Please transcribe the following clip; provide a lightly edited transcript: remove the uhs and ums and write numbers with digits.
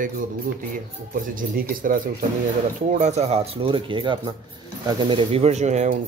एक गदूद होती है, ऊपर से झिल्ली किस तरह से उतरनी है, ज़रा थोड़ा सा हाथ स्लो रखिएगा अपना, ताकि मेरे व्यूवर्स जो हैं उन।